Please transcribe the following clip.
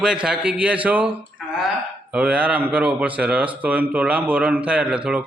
ભાઈ, થાકી ગયા છો? હા. હવે આરામ કરવો પડશે. રસ્તો એમ તો લાંબો રન થાય એટલે થોડોક.